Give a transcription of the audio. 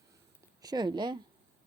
Şöyle.